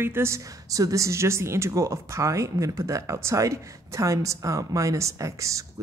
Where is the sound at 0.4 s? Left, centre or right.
Right.